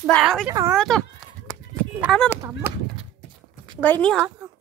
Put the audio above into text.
हाँ तो मैं बताऊँ गई नहीं। हाँ।